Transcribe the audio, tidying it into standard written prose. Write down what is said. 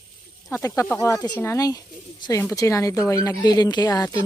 At nagpapakuha ate si nanay. So yan po si nanay daw ay nagbilin kay ate.